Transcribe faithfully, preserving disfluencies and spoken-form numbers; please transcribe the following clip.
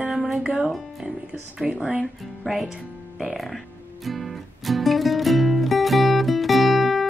And I'm gonna go and make a straight line right there.